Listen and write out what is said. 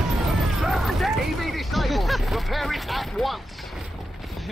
EV disabled. Repair it at once.